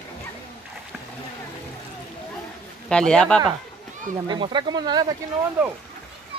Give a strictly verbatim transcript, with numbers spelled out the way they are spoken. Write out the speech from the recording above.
Calidad, papá. Demostrá cómo nadas aquí en lo hondo.